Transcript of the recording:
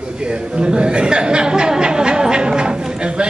Look at it, okay? And thank